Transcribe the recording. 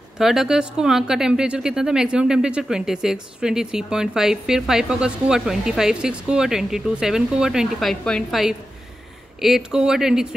3 अगस्त को वहाँ का टेम्परेचर कितना था? Maximum temperature 26, 23.5। फिर 5 अगस्त को हुआ 25, 6 को हुआ 22, 7 को हुआ 25.5, 8 को हुआ 23।